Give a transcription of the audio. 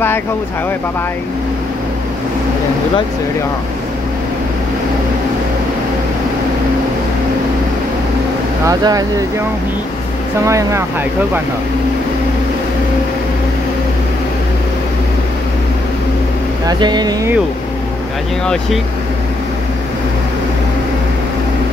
拜，客户彩绘，拜拜。5点10分，10月6号。然后再来是金融皮生化营养海科馆的。雅线1015，雅线27。